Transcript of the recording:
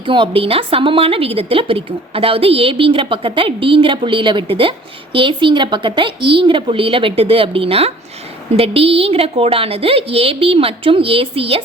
அப்படின்னா சமமான விகிதத்தில் பிரிக்கும். அதாவது ஏபிங்கிற பக்கத்தை டிங்கிற புள்ளியில் வெட்டுது, ஏசிங்கிற பக்கத்தை ஈங்கிற புள்ளியில் வெட்டுது அப்படின்னா இந்த டிஇங்கிற கோடானது ஏபி மற்றும் ஏசியை